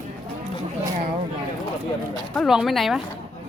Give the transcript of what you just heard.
พ่อหลวงไปไหนวะ